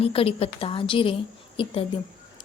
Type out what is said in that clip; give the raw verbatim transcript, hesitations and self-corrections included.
कढीपत्ता, जिरे इत्यादी.